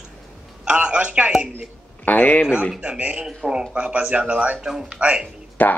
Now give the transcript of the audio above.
Ah, eu acho que é a Emily. A Emily? Também com a rapaziada lá, então a Emily. Tá.